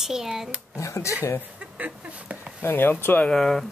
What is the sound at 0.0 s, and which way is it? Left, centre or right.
Speech, centre.